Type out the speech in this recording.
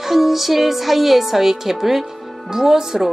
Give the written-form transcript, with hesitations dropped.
현실 사이에서의 갭을 무엇으로